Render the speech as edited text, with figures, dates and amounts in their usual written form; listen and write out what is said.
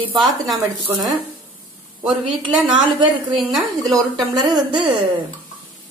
பார்த்து நாம் எடுத்துக்கணும். ஒரு வீட்டில் 4 பேர் இருக்கிறீங்கன்னா இதில் ஒரு டம்ளர் வந்து